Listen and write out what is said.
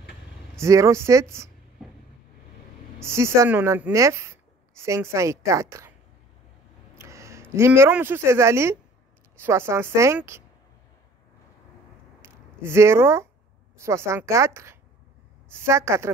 07 699 504. Numéro mosusu ezali 65 0 64 180.